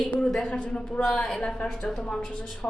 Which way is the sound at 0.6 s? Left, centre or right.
Left.